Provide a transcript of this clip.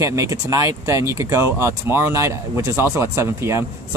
Can't make it tonight, then you could go tomorrow night, which is also at 7 p.m. So.